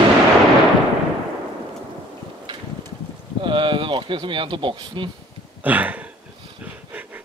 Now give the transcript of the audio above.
Det var ikke så mye igjen av boksen.